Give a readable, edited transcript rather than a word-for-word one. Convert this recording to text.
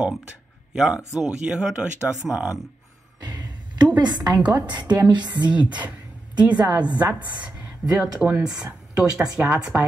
Kommt. Ja, so, hier hört euch das mal an. Du bist ein Gott, der mich sieht. Dieser Satz wird uns durch das Jahr